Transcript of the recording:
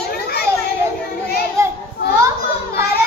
போக்கும்.